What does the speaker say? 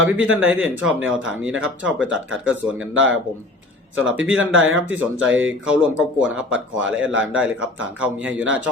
พี่ๆท่านใดที่เห็นชอบแนวทางนี้นะครับชอบไปตัดขัดก็สวนกันได้ครับผมสำหรับพี่ๆท่านใดนะครับที่สนใจเข้าร่วมครอบครัวนะครับปัดขวาและ add ไลน์ได้เลยครับทางเข้ามีให้อยู่หน้าช่อง